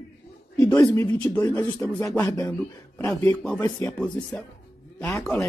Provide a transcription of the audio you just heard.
E 2022 nós estamos aguardando para ver qual vai ser a posição. Tá, colega?